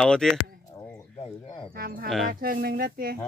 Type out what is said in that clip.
เอาติ เอาได้แล้ว ห้ามหาว่าเคิ่งหนึ่งแล้วติ